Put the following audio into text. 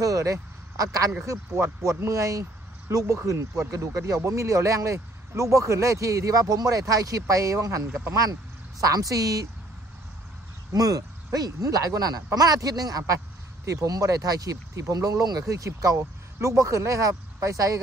อเด้ อาการก็คือปวด ปวดเมื่อย ลุกบ่ขึ้น ปวดกระดูกกระเดี่ยว บ่มีเรี่ยวแรงเลย ลุกบ่ขึ้นเลย ที่ว่าผมบ่ได้ถ่ายคลิปไปหว่างหั้นก็ประมาณ 3-4 มื้อ เฮ้ย หลายกว่านั้นอะ ประมาณอาทิตย์หนึ่งอะไป ที่ผมบ่ได้ถ่ายคลิป ที่ผมลงๆ ก็คือคลิปเก่า ลุกบ่ขึ้นเลยครับ ไปไส